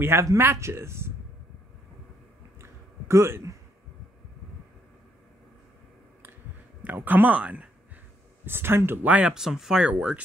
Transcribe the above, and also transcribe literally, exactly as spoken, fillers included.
We have matches. Good. Now come on. It's time to light up some fireworks.